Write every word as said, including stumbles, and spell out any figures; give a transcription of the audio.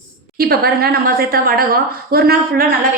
இப்போ பாருங்கள், நம்ம சேர்த்த வடகம் ஒரு நாள் ஃபுல்லாக நல்லா.